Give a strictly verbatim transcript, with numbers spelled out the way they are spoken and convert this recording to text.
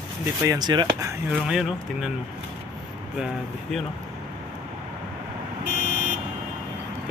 Hindi pa yan sira. Pero ngayon, oh, tingnan mo. Grabe, yun oh.